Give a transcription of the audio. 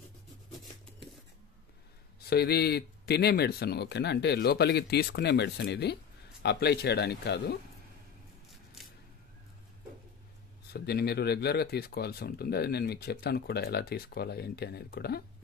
So ఇది తినే medicine, ఓకేనా? అంటే లోపలికి తీసుకునే మెడిసిన్, ఇది అప్లై చేయడానికి కాదు. సో దీన్ని మీరు రెగ్యులర్గా తీసుకోవాల్సి ఉంటుంది. అది నేను మీకు చెప్తాను కూడా ఎలా తీసుకోవాలా ఏంటి అనేది కూడా.